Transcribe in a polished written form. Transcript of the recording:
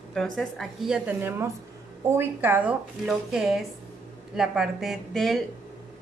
Entonces aquí ya tenemos ubicado lo que es la parte del